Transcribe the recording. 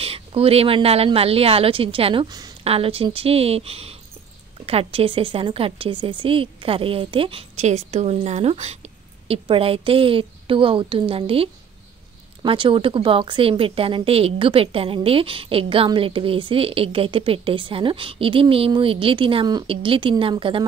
కూర ఏం వండాలని మళ్ళీ ఆలోచించాను. ఆలోచించి కట్ చేసేసాను. కట్ చేసేసి కర్రీ అయితే చేస్తూ ఉన్నాను. ఇప్పుడైతే 2 అవుతుందండి. మా చోటుకు బాక్స్ ఏం పెట్టానంటే ఎగ్ పెట్టానండి. ఎగ్ ఆమ్లెట్ వేసి ఎగ్ అయితే పెట్టేశాను. ఇది మేము ఇడ్లీ తిన్నాం కదా.